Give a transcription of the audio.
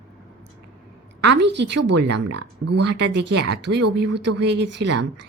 আমি কিছু বললাম না। গুহাটা দেখে এতই অভিভূত হয়ে গেছিলাম।